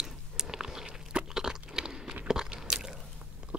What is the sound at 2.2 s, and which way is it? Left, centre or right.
Biting, centre.